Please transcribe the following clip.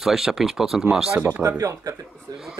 25% masz, Seba, Właśnie, czy ta prawie. piątka,